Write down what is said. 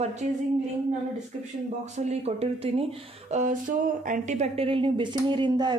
Purchasing link ನಾನು description ಬಾಕ್ಸಲ್ಲಿ ಕೊಟ್ಟಿರ್ತೀನಿ. ಸೊ ಆ್ಯಂಟಿ ಬ್ಯಾಕ್ಟೀರಿಯಲ್ ನೀವು ಬಿಸಿ ನೀರಿಂದ.